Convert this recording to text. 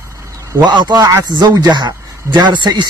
Wa axaa'at zawjaha, jaarsa.